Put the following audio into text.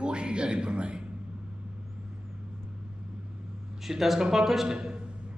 25 de ani până. Și te-a scăpat ăștia.